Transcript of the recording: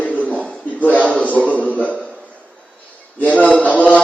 இருந்தோம். இப்போ யாரும் சொல்றது இல்லை. ஏன்னா அது தவறாக.